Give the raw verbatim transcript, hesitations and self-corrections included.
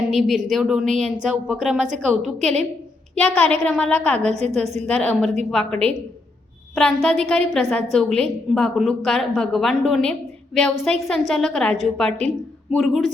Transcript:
यांनी बिरदेव डोणे यांच्या उपक्रमाचे कौतुक केले. या कार्यक्रमाला कागलचे तहसीलदार अमरदीप वाकडे, प्रांताधिकारी प्रसाद चौगले, भाकणूककार भगवान डोणे, व्यावसायिक संचालक राजीव पाटील, मुरगुड.